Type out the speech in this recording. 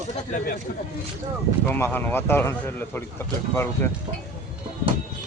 ચોમાસાનું વાતાવરણ છે એટલે થોડીક તકલીફ વાળું છે.